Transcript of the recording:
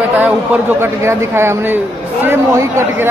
बताया ऊपर जो कटघरा दिखाया हमने, सेम वही कटघरा।